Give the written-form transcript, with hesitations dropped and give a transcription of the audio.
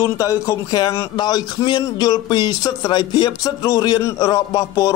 ូនទៅឃុំឃាំងដោយគ្មានយល់ពីសិទ្ធិសេរីភាព សិទ្ធិរស់រានរបស់ពល